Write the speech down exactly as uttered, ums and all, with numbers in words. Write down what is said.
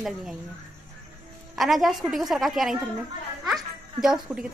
अंदर नहीं आई है। आना जा, स्कूटी को सरका के आना इधर में। जाओ स्कूटी के।